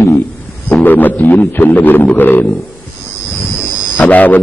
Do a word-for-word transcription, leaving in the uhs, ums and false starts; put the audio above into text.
உங்கள் மத்தியில் சொல்ல விரும்புகிறேன். அதாவது.